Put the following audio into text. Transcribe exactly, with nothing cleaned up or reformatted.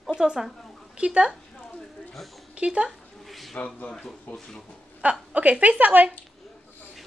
お父さん、聞いた？聞いた？だんだんとこっちの方。あ、OK, face that way.